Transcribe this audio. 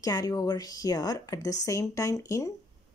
Carry over here at the same time in.